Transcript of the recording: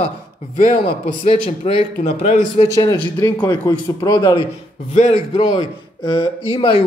Veoma posvećen projektu, napravili su već energy drinkove kojih su prodali velik broj, imaju.